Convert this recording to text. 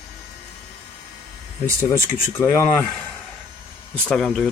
Listeweczki przyklejone. Zostawiam do jutra.